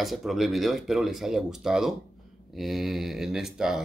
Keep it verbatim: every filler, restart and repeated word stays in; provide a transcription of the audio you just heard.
Gracias por ver el video, espero les haya gustado eh, en esta.